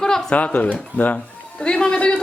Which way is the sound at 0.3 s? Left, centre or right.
Left.